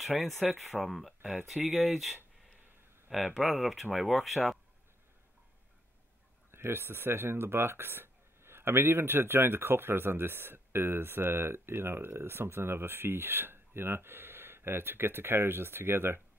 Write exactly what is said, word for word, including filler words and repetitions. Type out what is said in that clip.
Train set from uh, T-Gauge, uh, brought it up to my workshop. Here's the set in the box. I mean, even to join the couplers on this is, uh, you know, something of a feat, you know, uh, to get the carriages together.